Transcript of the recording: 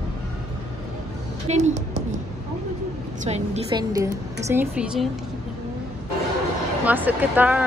Ni ni. This one Defender. Rasanya free je nanti kita. Masuk ke.